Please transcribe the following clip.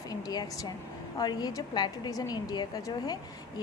India extend. और ये जो प्लेटू रीजन इंडिया का जो है, ये।